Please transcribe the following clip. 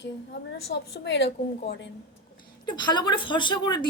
আপনারা সবসময় এরকম করেন। একটু ভালো করে ফর্সা করে দিন।